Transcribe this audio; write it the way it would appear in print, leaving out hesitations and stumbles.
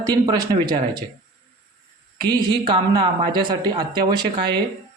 तीन प्रश्न विचारायचे की ही कामना माझ्यासाठी अत्यावश्यक आहे.